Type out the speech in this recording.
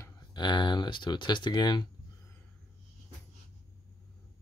And let's do a test again.